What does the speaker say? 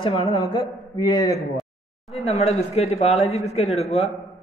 ആവശ്യമാണ്. നമുക്ക് വീഡിയോയിലേക്ക് പോകാം. ആദ്യം നമ്മുടെ ബിസ്ക്കറ്റ്, പാർലേജി ബിസ്ക്കറ്റ് എടുക്കുക.